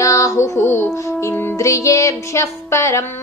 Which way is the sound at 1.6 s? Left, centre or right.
Left.